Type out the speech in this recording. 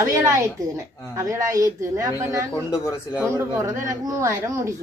அவையலா ஏற்றுனேன். அப்போ நான் கொண்டு போகிறது எனக்கு 3000 முடியும்.